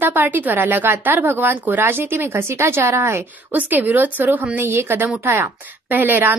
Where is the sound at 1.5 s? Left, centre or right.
Right.